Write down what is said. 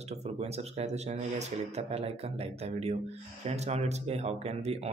First of all, go and subscribe the channel guys, click the bell icon, like the video. Friends, now let's see how can we